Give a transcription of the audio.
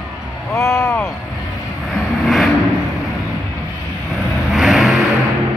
Oh.